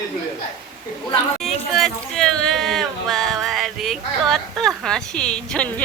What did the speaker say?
কি করছে বাবা রে, কত হাসি।